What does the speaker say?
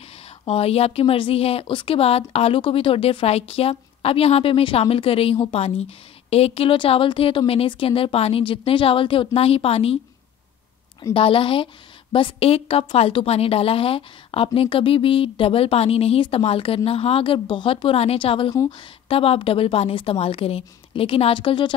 और ये आपकी मर्ज़ी है। उसके बाद आलू को भी थोड़ी देर फ्राई किया। अब यहाँ पे मैं शामिल कर रही हूँ पानी। 1 किलो चावल थे तो मैंने इसके अंदर पानी, जितने चावल थे उतना ही पानी डाला है, बस 1 कप फालतू पानी डाला है। आपने कभी भी डबल पानी नहीं इस्तेमाल करना। हाँ, अगर बहुत पुराने चावल हों तब आप डबल पानी इस्तेमाल करें, लेकिन आजकल जो